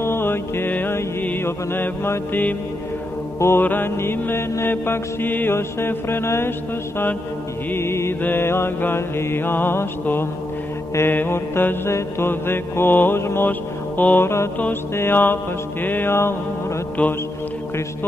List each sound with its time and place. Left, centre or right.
0.0 s music: left
1.4 s mantra: left
3.3 s mantra: left
7.7 s mantra: left
13.5 s music: left
14.2 s mantra: left
14.7 s mantra: left
17.0 s mantra: left